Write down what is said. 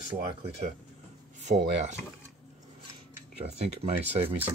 Likely to fall out, which I think may save me some.